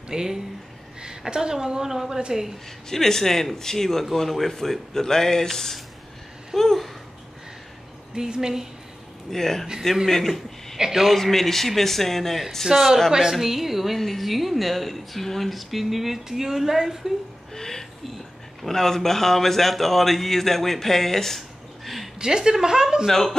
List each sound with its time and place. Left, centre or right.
0.1 s speech: centre
2.9 s a man's voice: centre
8.4 s speech: centre
9.3 s a man's voice: centre
10.8 s speech: centre
11.1 s a man's voice: centre
12.7 s speech: centre
13.9 s speech: centre
17.6 s a man's voice: centre
22.2 s speech: right